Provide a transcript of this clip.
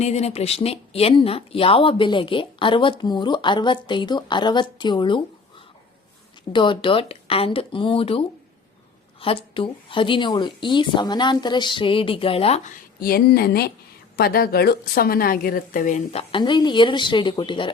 15ನೇ ಪ್ರಶ್ನೆ, ಎನ್ನ ಯಾವ ಬೆಲೆಗೆ 63, 65, 67 dot dot and 3, 10, 17 ಈ ಸಮಾನಾಂತರ ಶ್ರೇಣಿಗಳ ಎನ್ನನೇ ಪದಗಳು ಸಮನಾಗಿರುತ್ತವೆ ಅಂತ. ಅಂದ್ರೆ ಇಲ್ಲಿ ಎರಡು ಶ್ರೇಣಿ ಕೊಟ್ಟಿದ್ದಾರೆ.